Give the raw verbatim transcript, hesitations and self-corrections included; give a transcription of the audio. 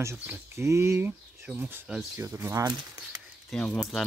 Por aqui, deixa eu mostrar esse outro lado. Tem algumas laranjas.